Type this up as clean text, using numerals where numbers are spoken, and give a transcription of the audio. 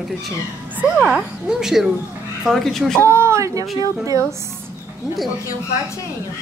Que ele tinha. Sei lá. Não um cheiro. Falaram que tinha um cheiro. tipo, Olha, meu típico, né? Deus. Não tem. Um pouquinho fortinho.